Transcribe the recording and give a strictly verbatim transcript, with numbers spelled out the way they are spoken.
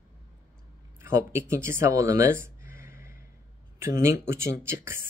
Xo'p, ikkinchi savolimiz: tunning uchinchi qismi.